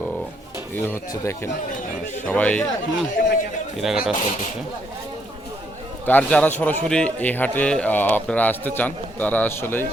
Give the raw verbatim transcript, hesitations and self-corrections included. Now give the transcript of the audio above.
তো এই হচ্ছে দেখেন আহ, সবাই কেনাকাটা চলতেছে। তার যারা সরাসরি এই হাটে আহ, আপনারা আসতে চান, তারা আসলেই।